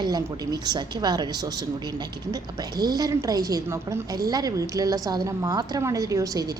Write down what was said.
എല്ലാം കൂടി മിക്സാക്കി വേറൊരു സോസും കൂടി ഉണ്ടാക്കിയിട്ടുണ്ട്. അപ്പോൾ എല്ലാവരും ട്രൈ ചെയ്ത് നോക്കണം. എല്ലാവരും വീട്ടിലുള്ള സാധനം മാത്രമാണ് ഇതിൽ യൂസ് ചെയ്തിരിക്കുന്നത്.